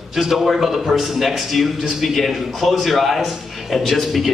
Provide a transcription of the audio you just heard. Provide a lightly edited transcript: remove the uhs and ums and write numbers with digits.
Just don't worry about the person next to you. Just begin to close your eyes and just begin.